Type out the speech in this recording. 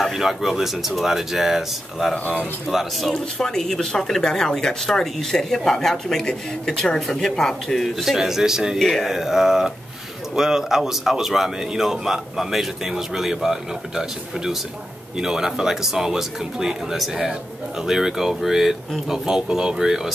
You know, I grew up listening to a lot of jazz, a lot of soul. He was funny. He was talking about how he got started. You said hip hop. How'd you make the turn from hip hop to the singing? Transition? Yeah. Well, I was rhyming. You know, my major thing was really about, you know, production, producing. You know, and I felt like a song wasn't complete unless it had a lyric over it, a vocal over it, or